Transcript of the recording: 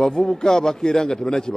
Abavubuka bakeera nga tebalina kye.